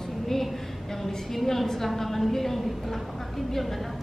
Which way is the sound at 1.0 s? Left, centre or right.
Centre.